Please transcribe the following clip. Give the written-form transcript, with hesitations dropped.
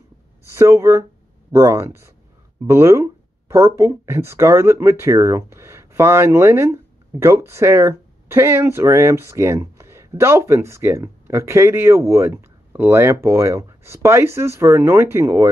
silver, bronze, blue, purple, and scarlet material, fine linen, goat's hair, tanned ram skin, dolphin skin, acacia wood, lamp oil, spices for anointing oil.